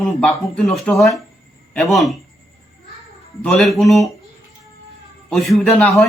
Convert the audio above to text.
কোনো ভাবমূর্তি নষ্ট হয় এবং দলের কোনো অসুবিধা না হয়।